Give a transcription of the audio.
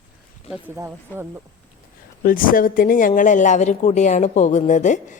Bus വന്നു. ഉത്സവത്തിന് ഞങ്ങളെല്ലാവരും കൂടിയാണ് പോകുന്നത്.